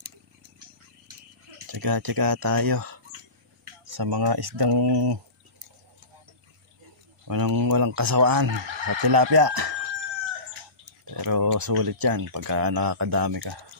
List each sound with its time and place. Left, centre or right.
1.7 s speech: right
7.2 s speech: right
11.1 s speech: right